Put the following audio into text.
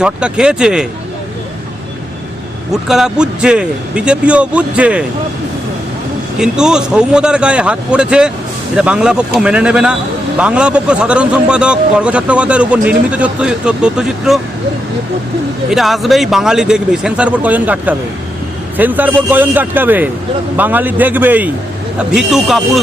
ঝটকা খেয়েছে, গুটকারা বুঝছে, বিজেপিও বুঝছে, কিন্তু সৌম্যদার গায়ে হাত পড়েছে, এটা বাংলা পক্ষ মেনে নেবে না। বাংলা পক্ষ সাধারণ সম্পাদক গর্গ চট্টোপাধ্যায়ের উপর নির্মিত তথ্যচিত্র, এটা আসবেই, বাঙালি দেখবেই। সেন্সার বোর্ড কজন আটকাবে? সেন্সার বোর্ড কজন আটকাবে? বাঙালি দেখবেই। ভীতু কাপুরুষ।